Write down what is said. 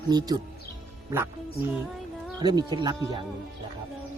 มีจุด หลักมีเขาเรียกมีเคล็ดลับอยู่อย่างหนึ่งนะครับ